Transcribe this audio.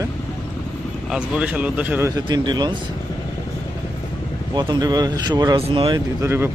আজ বরিশাল উদ্দেশ্যে রয়েছে তিনটি লঞ্চ। প্রথম রিভার শুভরাজ 9, দ্বিতীয় রিভার।